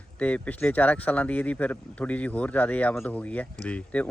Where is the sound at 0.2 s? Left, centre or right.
Left.